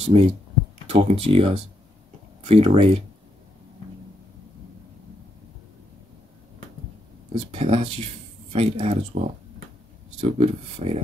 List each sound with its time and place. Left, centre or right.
0.0 s speech: right
7.5 s speech: right
10.3 s speech: right